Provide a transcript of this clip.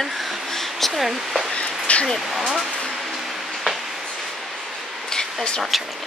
I'm just gonna turn it off. That's not turning it.